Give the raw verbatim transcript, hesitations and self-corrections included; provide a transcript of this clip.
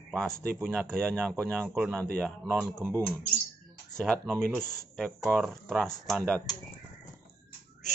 Pasti punya gaya nyangkul-nyangkul nanti ya, non gembung. Sehat no minus, ekor trah standar.